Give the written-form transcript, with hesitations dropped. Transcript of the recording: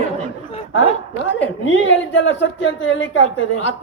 ಆ? ನಾನು ಹೇಳ್ತೇನೆ. ನೀ ಹೇಳಿದ್ದೆಲ್ಲ ಸತ್ಯ ಅಂತ ಹೇಳಲಿಕ್ಕೆ ಆಗ್ತದೆ.